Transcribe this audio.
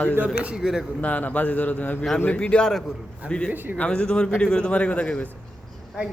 Video বেশি করে করুন। না না, বাজি ধরো তুমি। ভিডিও আপনি ভিডিও আরো করুন। আমি যদি তোমার ভিডিও করি, তোমার এই কথা কে কইছে?